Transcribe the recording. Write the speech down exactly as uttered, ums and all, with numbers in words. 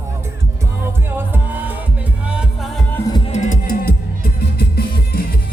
เป่าเกี่ยวสาวเป็นอาสาแทน